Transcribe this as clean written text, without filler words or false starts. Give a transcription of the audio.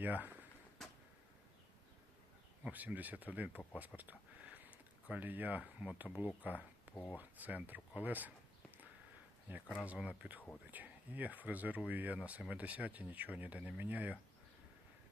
Я, ну, 71 по паспорту. Колія мотоблока по центру колес. Якраз вона підходить. І фрезерую я на 70, нічого ніде не міняю.